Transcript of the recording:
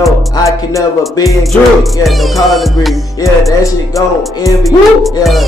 I can never be in greed. Yeah, no calling the greed. Yeah, that shit gon' envy you. Yeah.